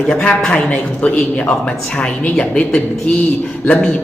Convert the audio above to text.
ยภาพภายในของตัวเองเนี่ยออกมาใช้เนี่ยอย่างได้เต็มที่และมี